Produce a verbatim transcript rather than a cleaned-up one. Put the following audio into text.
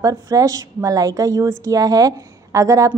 पर फ्रेश मलाई का यूज़ किया है। अगर आप।